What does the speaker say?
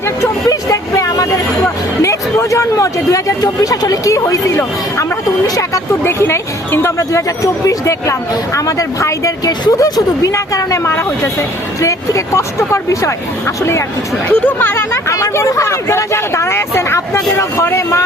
2024 দেখবে আমাদের নেক্সট প্রজন্ম যে 2024 আসলে কি হয়েছিল। আমরা হয়তো 1971 দেখি নাই, কিন্তু আমরা 2024 দেখলাম। আমাদের ভাইদেরকে শুধু শুধু বিনা কারণে মারা হইতেছে। এর থেকে কষ্টকর বিষয় আসলে আর কিছু নাই। শুধু মারা না, আমার মনে হয় আপনারা যারা দাঁড়ায় আছেন, আপনাদেরও ঘরে মা।